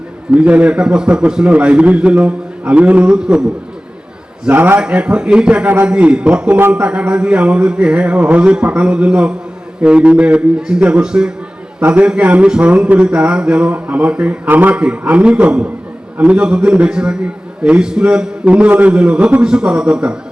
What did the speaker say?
মিজানে একটা প্রস্তাব করছিল লাইব্রেরির জন্য। আমি অনুরোধ করব, যারা এখন এই টাকাটা দিয়ে, বর্তমান টাকাটা দিয়ে আমাদেরকে হজে পাঠানোর জন্য এই চিন্তা করছে, তাদেরকে আমি স্মরণ করি, তারা যেন আমাকে আমি করব, আমি যতদিন বেঁচে থাকি এই স্কুলের উন্নয়নের জন্য যত কিছু করা দরকার।